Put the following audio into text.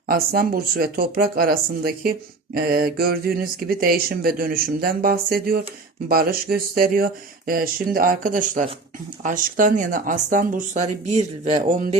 Aslan burcu ve toprak arasındaki gördüğünüz gibi değişim ve dönüşümden bahsediyor. Barış gösteriyor. Şimdi arkadaşlar, aşktan yana aslan burçları 1 ve 15.